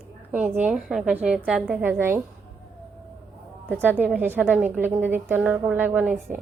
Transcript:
এই যে আকাশে চাঁদ দেখা যায়, তো চাঁদের পাশে সাদা মেঘগুলো কিন্তু দেখতে অন্যরকম লাগবানাইছে।